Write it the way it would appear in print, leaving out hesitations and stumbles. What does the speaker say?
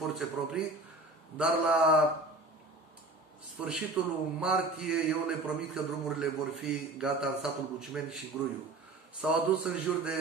Forțe proprii, dar la sfârșitul lui martie eu le promit că drumurile vor fi gata în satul Buciumeni și Gruiu. S-au adus în jur de